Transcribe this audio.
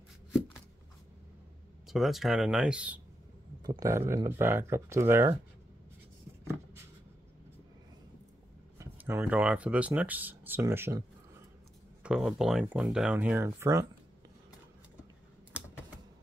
So that's kind of nice. Put that in the back up to there. And we go after this next submission. Put a blank one down here in front.